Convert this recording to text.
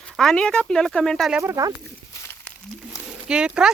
आणि एक आपल्याला कमेंट आल्या बरं का की क्रॉस.